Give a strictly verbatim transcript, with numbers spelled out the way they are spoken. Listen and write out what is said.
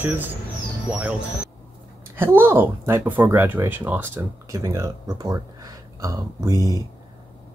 Is wild. Hello! Night before graduation, Austin, giving a report. Um, we